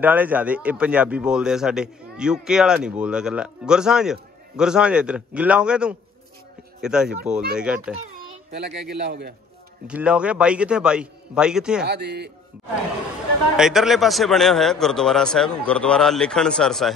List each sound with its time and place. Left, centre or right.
0.0 s a man's voice: centre
8.5 s a man's voice: right
9.8 s a man's voice: centre
11.9 s a man's voice: right
13.6 s a man's voice: centre